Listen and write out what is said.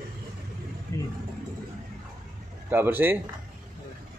Udah bersih?